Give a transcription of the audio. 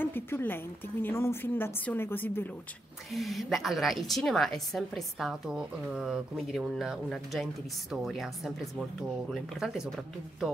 Tempi più lenti, quindi non un film d'azione così veloce. Beh, allora, il cinema è sempre stato, come dire, un agente di storia, ha sempre svolto un ruolo importante, soprattutto.